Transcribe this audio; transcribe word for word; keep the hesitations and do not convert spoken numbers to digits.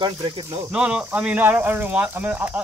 Can't break it now. No, no. I mean, I don't. I don't want. I mean, I,